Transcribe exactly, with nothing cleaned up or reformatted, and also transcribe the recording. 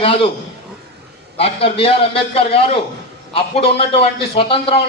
కాదు, doctor BR Ambedkar గారు అప్పుడు ఉన్నటువంటి స్వతంత్రం.